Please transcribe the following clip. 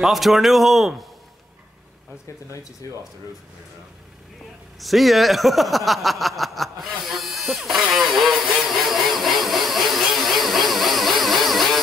Off to our new home. I'll just get the 92 off the roof from here now. See ya.